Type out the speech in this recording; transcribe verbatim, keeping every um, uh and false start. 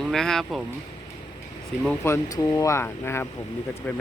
นะครับผม สีมงคลทัวร์นะครับผมนี่ก็จะเป็น